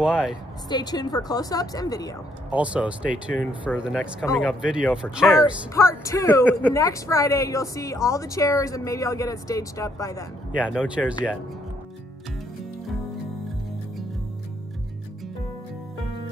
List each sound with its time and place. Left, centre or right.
0.0 s speech: centre
0.7 s speech: centre
2.5 s speech: centre
5.4 s speech: centre